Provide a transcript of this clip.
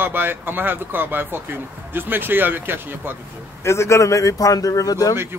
I'm gonna have the car by fucking. Just make sure you have your cash in your pocket, Joe. Is it gonna make me pound the river? It's gonna make you.